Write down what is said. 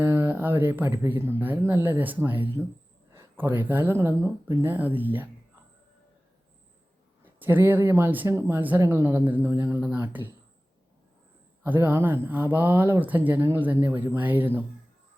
അവരെ പഠിപ്പിക്കുന്നുണ്ടായിരുന്നു. നല്ല രസമായിരുന്നു. കുറേ കാലം നടന്നു, പിന്നെ അതില്ല. ചെറിയ ചെറിയ മത്സരങ്ങൾ നടന്നിരുന്നു ഞങ്ങളുടെ നാട്ടിൽ. അത് കാണാൻ ആബാലവൃദ്ധം ജനങ്ങൾ തന്നെ വരുമായിരുന്നു.